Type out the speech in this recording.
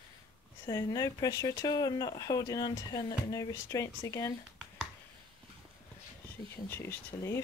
So no pressure at all, I'm not holding on to her, no restraints again. She can choose to leave.